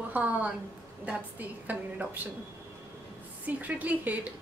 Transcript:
That's the convenient option. Secretly hate.